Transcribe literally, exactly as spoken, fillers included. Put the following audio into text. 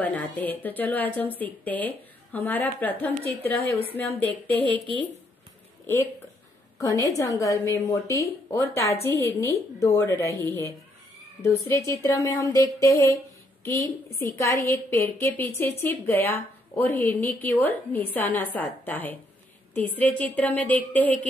बनाते हैं। तो चलो आज हम सीखते हैं। हमारा प्रथम चित्र है, उसमें हम देखते हैं कि एक घने जंगल में मोटी और ताजी हिरनी दौड़ रही है। दूसरे चित्र में हम देखते हैं कि शिकारी एक पेड़ के पीछे छिप गया और हिरनी की ओर निशाना साधता है। तीसरे चित्र में देखते हैं कि।